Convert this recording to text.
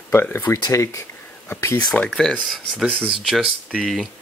But if we take a piece like this, so this is just the